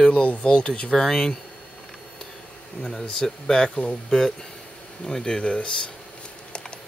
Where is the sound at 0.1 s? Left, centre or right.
Left.